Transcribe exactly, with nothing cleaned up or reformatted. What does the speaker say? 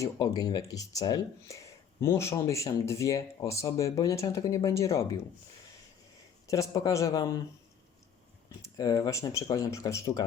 Ogień w jakiś cel, muszą być tam dwie osoby, bo inaczej on tego nie będzie robił. Teraz pokażę Wam e, właśnie na przykładzie na przykład sztuka.